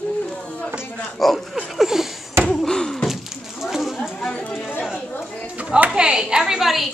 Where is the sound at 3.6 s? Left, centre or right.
Centre.